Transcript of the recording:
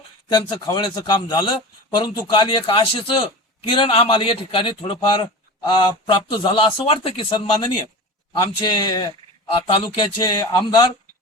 त्यांचं खवळ्याचं काम झालं. परंतु काल एक आशेचं किरण आम्हाला या ठिकाणी थोडंफार प्राप्त झालं असं वाटतं की सन्माननीय आमचे तालुक्याचे आमदार.